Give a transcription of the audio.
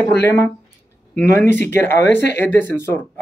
Problema no es ni siquiera, a veces es de sensor.